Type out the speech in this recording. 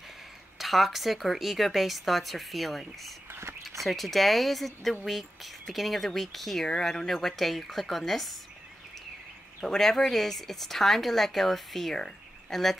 toxic or ego-based thoughts or feelings. So today is the week, beginning of the week here. I don't know what day you click on this, but whatever it is, it's time to let go of fear and let